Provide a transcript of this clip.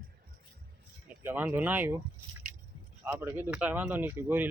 એટલે વાંધો ના આવ્યો. આપણે કીધું કાંઈ વાંધો નહીં કે ગોરી.